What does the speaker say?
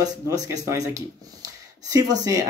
Duas questões aqui. Se você